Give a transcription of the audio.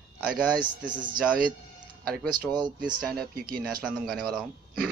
Hi guys, this is Javed. I request all please stand up क्योंकि national anthem गाने वाला हूँ।